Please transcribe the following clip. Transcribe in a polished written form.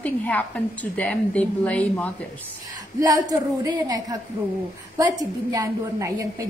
Happened to them, they blame others. เราจะรู้ได้ยังไงคะครู ว่าจิตวิญญาณดวงไหนยังเป็น